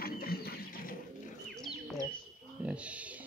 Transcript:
Yes.